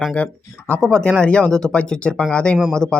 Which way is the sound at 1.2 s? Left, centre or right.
Left.